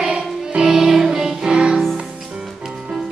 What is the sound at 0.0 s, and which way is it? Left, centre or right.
Music, centre.